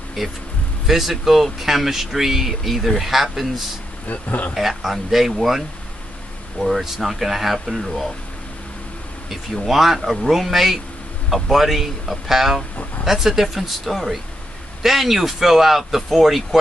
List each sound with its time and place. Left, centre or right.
0.2 s speech: centre
0.8 s speech: centre
4.1 s speech: left
4.6 s speech: centre
9.7 s speech: centre